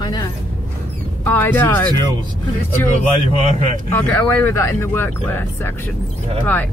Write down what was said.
I know. I know. It's Joules. Because it's Joules. Like you wear it. I'll get away with that in the workwear section. Yeah. Right.